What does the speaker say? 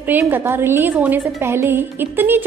प्रेम कथा रिलीज होने से पहले ही इतनी।